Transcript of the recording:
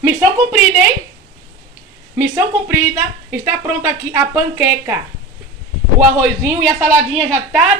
Missão cumprida, hein? Missão cumprida. Está pronta aqui a panqueca. O arrozinho e a saladinha já tá